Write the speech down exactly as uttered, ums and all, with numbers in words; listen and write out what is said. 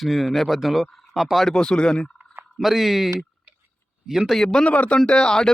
నేపథ్యంలో ఆ పాడి పశువులు కానీ, మరి ఇంత ఇబ్బంది పడుతుంటే ఆ.